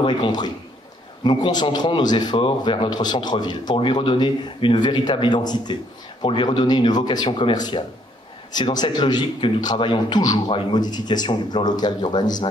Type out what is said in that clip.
L'aurez compris, nous concentrons nos efforts vers notre centre-ville pour lui redonner une véritable identité, pour lui redonner une vocation commerciale. C'est dans cette logique que nous travaillons toujours à une modification du plan local d'urbanisme.